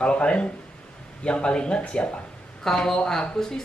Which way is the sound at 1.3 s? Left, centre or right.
Left.